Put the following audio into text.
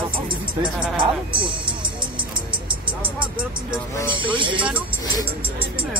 Visitante em casa, pô. Dá voadora com dois pés no peito. Dois pés no peito.